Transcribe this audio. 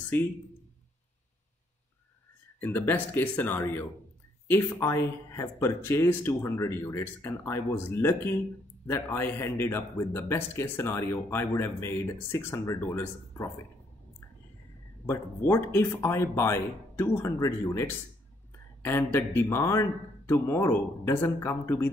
See, in the best case scenario, if I have purchased 200 units and I was lucky that I ended up with the best case scenario, I would have made $600 profit. But what if I buy 200 units and the demand tomorrow doesn't come to be